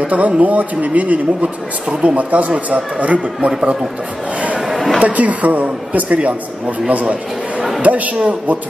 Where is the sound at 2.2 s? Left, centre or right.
Right.